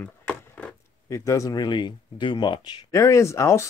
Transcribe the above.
It doesn't really do much. There is also